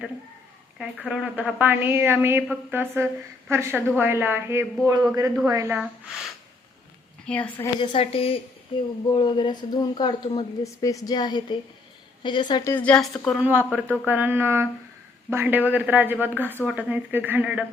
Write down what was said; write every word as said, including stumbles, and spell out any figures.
तर काय खरं नव्हतं. हा पाणी आम्ही फक्त असं फरशा धुवायला, हे बोळ वगैरे धुवायला, हे असं ह्याच्यासाठी हे बोळ वगैरे असं धुवून काढतो. मधले स्पेस जे आहे ते ह्याच्यासाठीच जास्त करून वापरतो, कारण अं, भांडे वगैरे तर अजिबात घासू वाटत नाही, इतकं घाणेरडं.